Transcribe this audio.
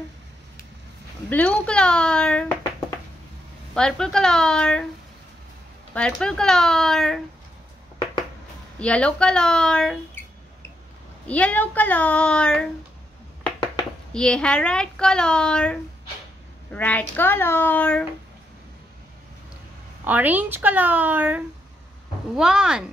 Blue colour, purple colour, purple colour, yellow colour, yellow colour. ये है red colour, red colour, orange colour. 1।